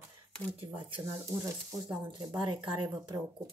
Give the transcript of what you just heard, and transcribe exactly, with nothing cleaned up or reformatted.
Motivațional, un răspuns la o întrebare care vă preocupă.